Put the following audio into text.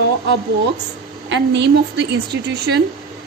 Draw a box and name of the institution.